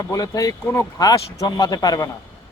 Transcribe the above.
বলে থাকি কোনো ঘাস জন্মাতে পারবে না।